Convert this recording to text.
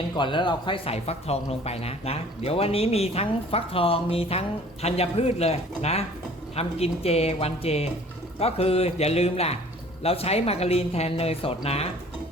ก่อนแล้วเราค่อยใส่ฟักทองลงไปนะ เดี๋ยววันนี้มีทั้งฟักทองมีทั้งธัญพืชเลยนะทำกินเจวันเจ ก็คืออย่าลืมล่ะ เราใช้มาการีนแทนเนยสดนะ